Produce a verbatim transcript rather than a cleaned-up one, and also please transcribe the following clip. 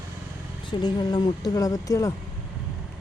செடிகளில் மொட்டுகளை பற்றியெல்லாம்.